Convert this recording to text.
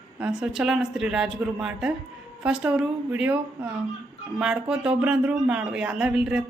So ಚಲೋ ಅನ್ನಿಸ್ತು ರೀ ರಾಜ್ಗುರು ಮಾರ್ಟ್. ಫಸ್ಟ್ ಅವರು ವಿಡಿಯೋ ಮಾಡ್ಕೋತೊಬ್ರಂದ್ರು ಎಲ್ಲ ಇಲ್ರಿ.